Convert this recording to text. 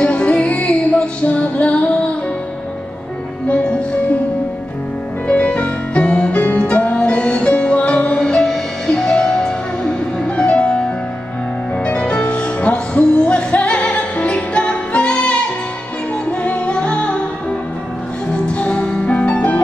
שייכים עכשיו למלאכים. המגדל הוא הכי קטן, אך הוא החל לקטוף את רימוני אהבתם.